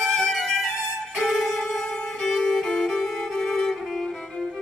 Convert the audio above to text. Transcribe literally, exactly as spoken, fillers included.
(no speech)